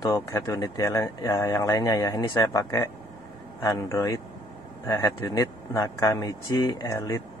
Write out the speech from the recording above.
Untuk head unit yang lainnya ya, ini saya pakai Android head unit Nakamichi Elite